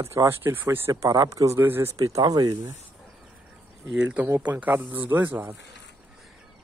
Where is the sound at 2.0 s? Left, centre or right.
Right.